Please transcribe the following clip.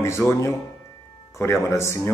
Bisogno, corriamo dal Signore.